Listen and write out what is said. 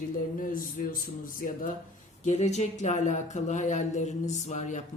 Birilerini özlüyorsunuz ya da gelecekle alakalı hayalleriniz var yapmak.